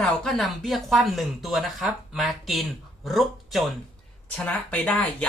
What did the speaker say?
เราก็นำเบี้ยคว่ำหนึ่งตัวนะครับ มากินรุกจนชนะไปได้